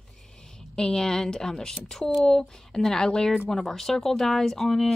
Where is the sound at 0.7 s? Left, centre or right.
Centre.